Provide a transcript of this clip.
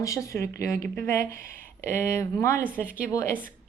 Yanlışa sürüklüyor gibi ve maalesef ki bu